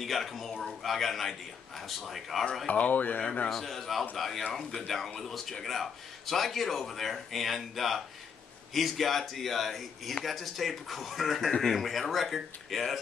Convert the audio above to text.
You got to come over. I got an idea. I was like, all right. Oh, yeah, I know. He says, you know, I'm good down with it. Let's check it out. So I get over there, and he's got this tape recorder, and we had a record. Yes.